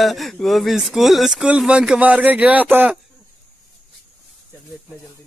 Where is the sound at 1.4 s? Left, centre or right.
Centre.